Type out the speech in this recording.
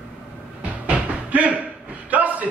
Dude, Dustin!